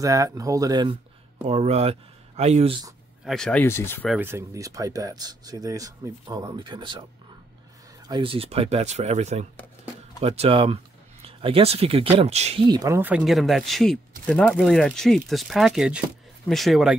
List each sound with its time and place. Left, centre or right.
0.0 s speech: centre
3.3 s speech: centre
4.1 s speech: centre
8.1 s speech: right; by 16.9 s centre